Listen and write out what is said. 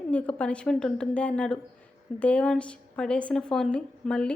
నీకు పనిష్మెంట్ ఉంటుంది అన్నాడు. దేవాన్ష్ పడేసిన ఫోన్ని మళ్ళీ.